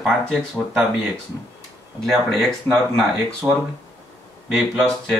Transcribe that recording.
5x વત્તા 2xનું, એટલે આપણે એક્સના વર્ગના એક્સ વર્ગ, બે પ્લસ છે.